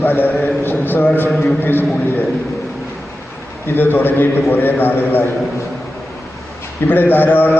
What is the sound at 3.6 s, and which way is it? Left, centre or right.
A man's voice, left.